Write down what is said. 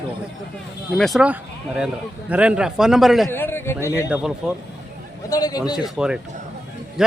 ನಿಮ್ಮ ಹೆಸರು? Narendra. Narendra. Phone number ಹೇಳಿ. 98441648.